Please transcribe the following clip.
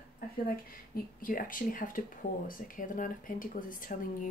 I feel like you actually have to pause, okay? The Nine of Pentacles is telling you